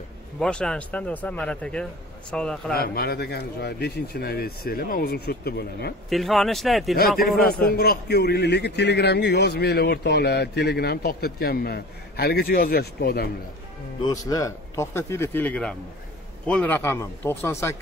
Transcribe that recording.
Boshlanishdan do'stlar, Marat aka savdo qiladi. Marat akani joyi 5-навес desanglar, men o'zim shu yerda bo'laman. Telefoni ishlaydi, telefon qilaverasizlar. Telefon qo'ng'iroq qilaveringlar, lekin Telegramga yozmanglar o'rtoqlar. Telegram to'xtatganman. Haligacha yozyapti odamlar. Do'stlar, to'xtatinglar Telegramni. Qo'l raqamim 98.